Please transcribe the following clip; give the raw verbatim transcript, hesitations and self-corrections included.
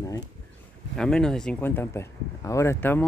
¿Eh? A menos de cincuenta amperes. Ahora estamos.